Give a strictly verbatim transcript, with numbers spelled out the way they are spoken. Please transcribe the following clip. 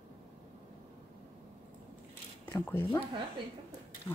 Tranquilo? Aham, bem tranquilo.